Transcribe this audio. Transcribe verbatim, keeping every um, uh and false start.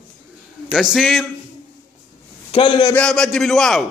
ياسين، كلمة بها مد بالواو.